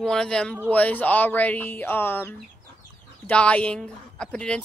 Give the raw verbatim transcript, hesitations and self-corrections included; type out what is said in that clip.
One of them was already um, dying. I put it in.